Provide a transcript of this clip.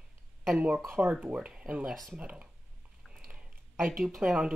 and more cardboard and less metal. I do plan on